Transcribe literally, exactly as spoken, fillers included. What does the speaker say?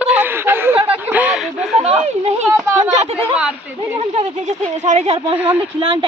नहीं नहीं हम जाते थे मारते थे। नहीं हम जाते थे जैसे साढ़े चार पाँच हमने खिलान।